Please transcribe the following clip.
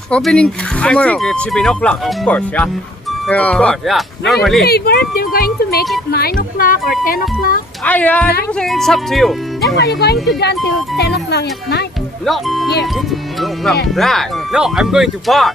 Opening tomorrow? I think it's 7 o'clock, of course, yeah. Yeah. Of course, yeah. Normally. Are you in favor if they're going to make it 9 o'clock or 10 o'clock? It's up to you. Then are you going to do until 10 o'clock at night? No. Here. No, no, no, I'm going to bar.